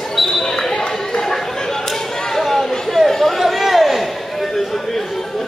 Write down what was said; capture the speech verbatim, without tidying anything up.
Dale, che, todavía bien.